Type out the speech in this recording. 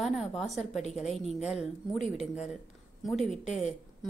வாசல் படிகளை நீங்கள் மூடிவிடுங்கள். மூடிவிட்டு.